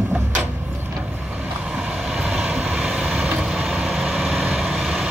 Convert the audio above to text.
(no speech)